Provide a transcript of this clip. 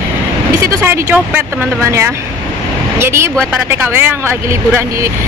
Di situ saya dicopet teman-teman ya. Jadi buat para TKW yang lagi liburan di